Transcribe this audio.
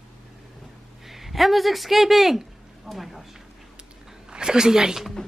Emma's escaping! Oh my gosh. Let's go see Daddy.